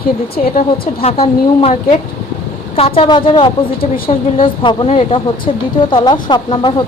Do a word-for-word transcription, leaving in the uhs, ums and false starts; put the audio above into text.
দিচ্ছি। এটা হচ্ছে ঢাকা নিউ মার্কেট, কাঁচা বাজারের অপোজিটে বিশ্বাস বিল্ডার্স ভবনের, এটা হচ্ছে দ্বিতীয় তলা, শপ নাম্বার হচ্ছে।